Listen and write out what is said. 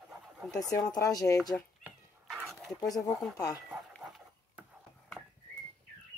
Aconteceu uma tragédia. Depois eu vou contar.